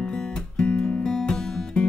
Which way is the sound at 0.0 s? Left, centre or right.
Centre.